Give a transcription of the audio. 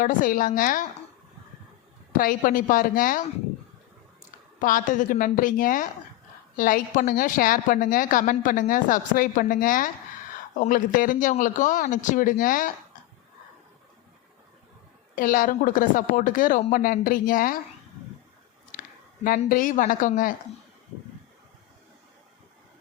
செய்யலாங்க. ட்ரை பண்ணி பாருங்கள். பார்த்ததுக்கு நன்றிங்க. லைக் பண்ணுங்கள், ஷேர் பண்ணுங்கள், கமெண்ட் பண்ணுங்கள், சப்ஸ்கிரைப் பண்ணுங்கள். உங்களுக்கு தெரிஞ்சவங்களுக்கும் அனுப்பிச்சி விடுங்க. எல்லோரும் கொடுக்குற சப்போர்ட்டுக்கு ரொம்ப நன்றிங்க. நன்றி, வணக்கங்க.